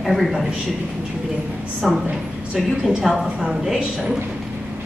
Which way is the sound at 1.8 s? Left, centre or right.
Centre.